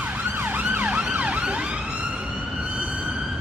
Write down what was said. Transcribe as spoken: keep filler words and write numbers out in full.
(no speech)